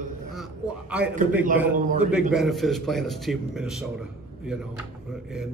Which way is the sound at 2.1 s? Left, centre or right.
Centre.